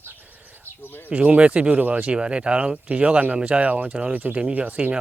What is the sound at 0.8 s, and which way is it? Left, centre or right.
Speech, left.